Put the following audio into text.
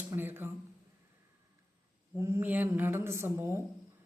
பண்ணியிருக்கான். உண்மையாக நடந்த சம்பவம்.